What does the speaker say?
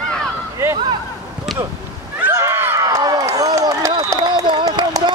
Bravo, bravo Nihat, bravo Hakan, bravo.